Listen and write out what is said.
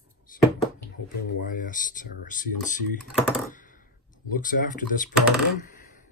So I'm hoping YS or CNC looks after this problem.